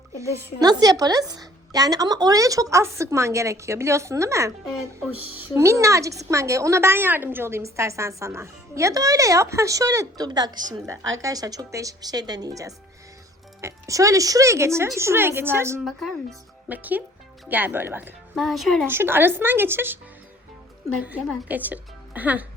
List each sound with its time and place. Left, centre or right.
0.6 s a woman's voice: right
5.5 s a woman's voice: right
10.2 s a woman's voice: right
10.8 s speech: right
13.6 s a woman's voice: right
15.8 s speech: centre
16.6 s speech: right
18.3 s speech: centre
18.9 s speech: right
21.4 s speech: right